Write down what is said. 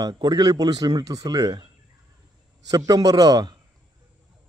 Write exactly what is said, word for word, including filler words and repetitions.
Kodigehalli police ಲಿಮಿಟ್ಸಲ್ಲಿ September.